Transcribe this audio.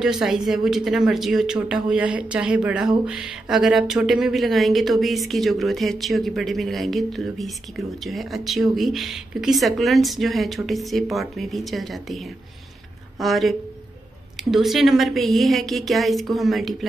जो साइज़ है वो जितना मर्जी हो, छोटा हो या चाहे बड़ा हो, अगर आप छोटे में भी लगाएंगे तो भी इसकी जो ग्रोथ है अच्छी होगी, बड़े में लगाएंगे तो भी इसकी ग्रोथ जो है अच्छी होगी, क्योंकि सकुलेंट्स जो है छोटे से पॉट में भी चल जाते हैं। और दूसरे नंबर पे ये है कि क्या इसको हम मल्टीप्लाई